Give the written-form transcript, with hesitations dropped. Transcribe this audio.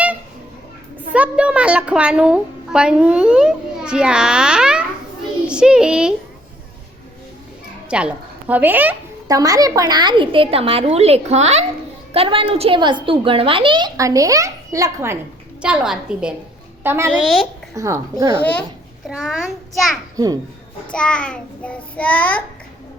શબ્દોમાં લખવાનું. 85. ચાલો, હવે તમારે પણ આ રીતે તમારું લેખન કરવાનું છે, વસ્તુ ગણવાની અને લખવાની. ચાલો આરતીબેન, તમારે. એક, હા, ગણો બે, બેટા. ત્રણ, ચાર. ચાર દશક.